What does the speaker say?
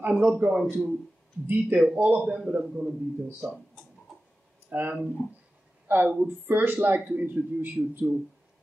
I'm not going to detail all of them, but I'm going to detail some. I would first like to introduce you to